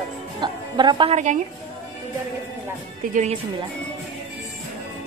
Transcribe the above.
Berapa harganya? RM7.9. RM7.9.